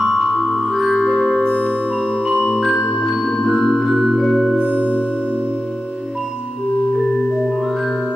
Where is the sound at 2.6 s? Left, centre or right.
Centre.